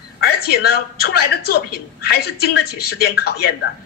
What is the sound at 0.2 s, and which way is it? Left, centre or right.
A man's voice, left.